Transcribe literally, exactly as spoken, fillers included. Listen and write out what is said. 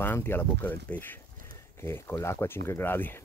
Davanti alla bocca del pesce, che con l'acqua a cinque gradi.